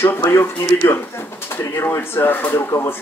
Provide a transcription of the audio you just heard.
Счет боев не ведет. Тренируется под руководством.